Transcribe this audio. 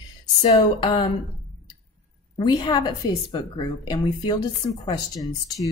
So we have a Facebook group, and we fielded some questions to